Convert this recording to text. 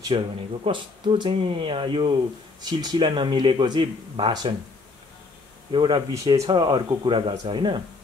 भनेको कस्तो चाहिँ यो सिलसिला नमिलेको चाहिँ भाषण, एउटा विषय छ अर्को कुरा गर्छ हैन।